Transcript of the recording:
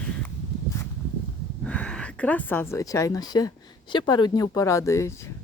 Краса, звичайно, ще пару днів порадують.